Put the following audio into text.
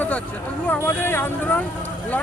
হচ্ছে, তবুও আমাদের এই আন্দোলন।